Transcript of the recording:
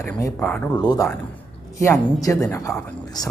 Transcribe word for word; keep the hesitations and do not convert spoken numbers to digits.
പാടുള്ളൂ താനും. ഈ അഞ്ച് ദിനഭാവങ്ങൾ.